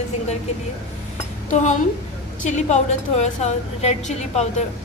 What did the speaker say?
Ginger के लिए। तो हम चिली पाउडर, थोड़ा सा red chilli powder.